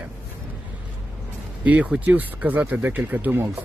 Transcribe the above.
І хотів сказати декілька думок.